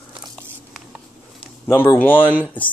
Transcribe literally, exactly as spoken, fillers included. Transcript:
Number one, it's